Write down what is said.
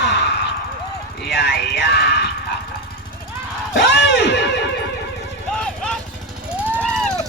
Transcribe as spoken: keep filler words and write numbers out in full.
Yeah yeah. ఏయ్!